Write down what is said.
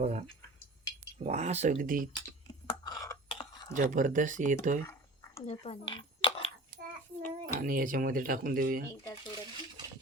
बघा, वास अगदी जबरदस्त येतोय. आणि याच्यामध्ये टाकून देऊया. एकदा सोडून.